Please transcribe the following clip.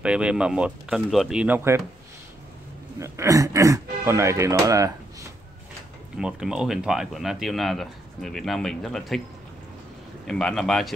PBM1, thân ruột inox hết. Con này thì nó là một cái mẫu huyền thoại của Nationa rồi, người Việt Nam mình rất là thích. Em bán là 3,5 triệu.